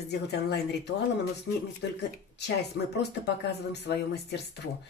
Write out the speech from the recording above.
Сделать онлайн-ритуалом, оно снимет только часть. Мы просто показываем свое мастерство.